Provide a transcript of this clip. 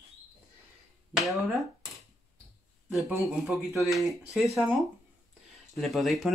Y ahora le pongo un poquito de sésamo. Le podéis poner